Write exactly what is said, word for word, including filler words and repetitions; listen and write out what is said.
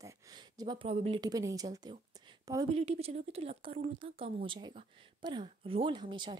है जब आप प्रोबेबिलिटी पे नहीं चलते हो। प्रोबेबिलिटी पे चलोगे तो लक का रोल उतना कम हो जाएगा, पर हाँ रोल हमेशा।